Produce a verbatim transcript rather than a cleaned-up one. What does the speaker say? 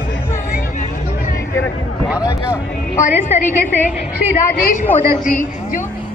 और इस तरीके से श्री राजेश मोदक जी जो।